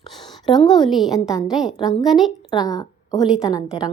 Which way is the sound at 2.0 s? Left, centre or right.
Centre.